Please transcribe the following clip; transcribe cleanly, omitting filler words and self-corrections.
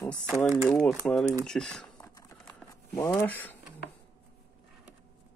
Azt hiszem, ennyi volt, már nincs is más.